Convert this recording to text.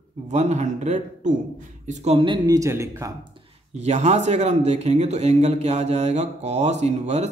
102, इसको हमने नीचे लिखा। यहाँ से अगर हम देखेंगे तो एंगल क्या आ जाएगा, कॉस इनवर्स।